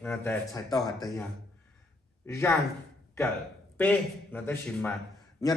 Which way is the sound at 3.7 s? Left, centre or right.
Centre.